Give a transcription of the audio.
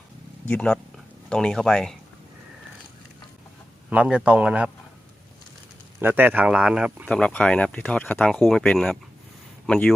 ยึดน็อตตรงนี้เข้าไป น็อตจะตรงกันนะครับ แล้วแต่ทางร้านนะครับสำหรับใครนะครับที่ทอดขาตั้งคู่ไม่เป็นนะครับ มันอยู่